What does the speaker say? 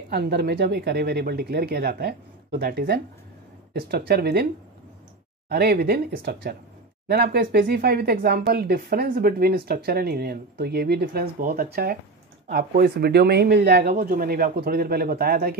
अंदर में जब एक अरे वेरिएबल डिक्लेयर किया जाता है तो that is an structure within array within structure. Then आपका specify with example difference between structure and union, तो ये भी डिफरेंस बहुत अच्छा है, आपको इस वीडियो में ही मिल जाएगा वो जो मैंने भी आपको थोड़ी देर पहले बताया था कि।